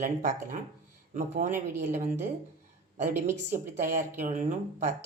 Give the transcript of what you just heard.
பார்க்கலாம். நம்ம போன வீடியோவில் வந்து அதோடைய மிக்ஸ் எப்படி தயாரிக்கணும்னு பார்த்தோம்.